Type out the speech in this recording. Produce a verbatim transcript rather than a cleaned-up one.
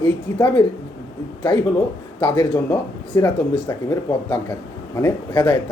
এই কিতাবের টাই হলো তাদের জন্য সিরাতুল মুস্তাকিমের পথ দানকারী, মানে হেদায়েত।